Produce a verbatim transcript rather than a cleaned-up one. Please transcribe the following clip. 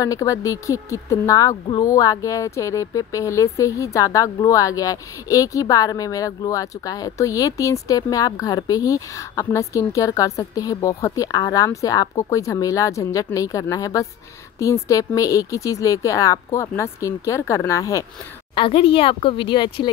करने के बाद देखिए कितना ग्लो आ गया है चेहरे पे, पहले से ही ज़्यादा ग्लो आ गया है, एक ही बार में मेरा ग्लो आ चुका है। तो ये तीन स्टेप में आप घर पे ही अपना स्किन केयर कर सकते हैं बहुत ही आराम से, आपको कोई झमेला झंझट नहीं करना है। बस तीन स्टेप में एक ही चीज़ लेके आपको अपना स्किन केयर करना है। अगर ये आपको वीडियो अच्छी लगी।